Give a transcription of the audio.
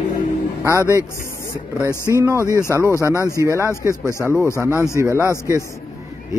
Adex Resino dice saludos a Nancy Velázquez, pues saludos a Nancy Velázquez. Y